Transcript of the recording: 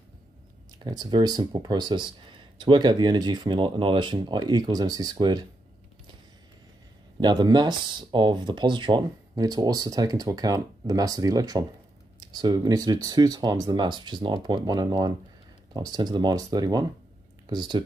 Okay, it's a very simple process. To work out the energy from annihilation, I equals mc squared. Now the mass of the positron, we need to also take into account the mass of the electron. So we need to do 2 times the mass, which is 9.109 times 10 to the minus 31, because it's 2.